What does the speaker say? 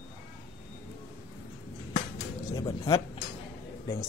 Sẽ bịch hết. Đèn.